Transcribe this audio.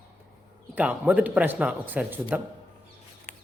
ఇక మొదటి ప్రశ్న ఒకసారి చూద్దాం.